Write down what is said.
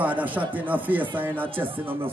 A shot in her face and in her chest in my.